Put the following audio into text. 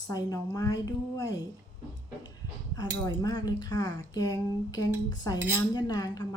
ใส่หน่อไม้ด้วย อร่อยมากเลยค่ะ แกงใส่น้ำยะนางธรรม